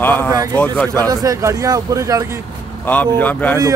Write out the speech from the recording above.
हाँ, बहुत वजह से गाड़ियाँ ऊपर ही चढ़ गई। आप यहाँ पे आए तो।